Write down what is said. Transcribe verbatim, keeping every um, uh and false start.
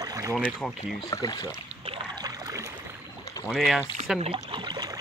Journée tranquille, c'est comme ça. On est un samedi.